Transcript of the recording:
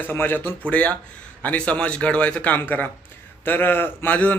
समाजातून पुढे या आणि समाज घडवायचं काम करा. तर माझं.